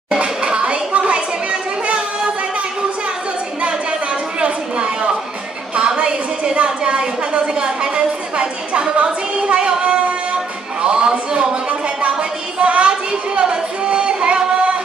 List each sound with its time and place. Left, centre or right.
0.1 s children playing: right
4.4 s chatter: right
5.8 s a sound: right
8.9 s music: right
12.0 s a sound: right
13.4 s singing: right